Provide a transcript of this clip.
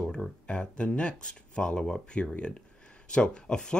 At the next follow-up period. So a